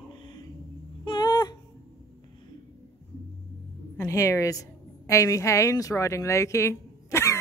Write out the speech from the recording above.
And here is Amy Haynes riding Loki.